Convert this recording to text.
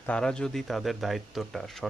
তারা যদি তাদের দায়িত্বটা।